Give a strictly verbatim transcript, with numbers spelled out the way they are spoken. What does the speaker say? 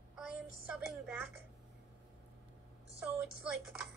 I am subbing back. So it's like.